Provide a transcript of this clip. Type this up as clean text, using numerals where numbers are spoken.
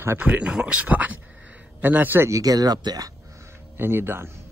I put it in the wrong spot. And that's it. You get it up there and you're done.